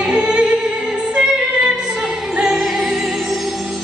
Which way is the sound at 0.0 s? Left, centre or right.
Centre.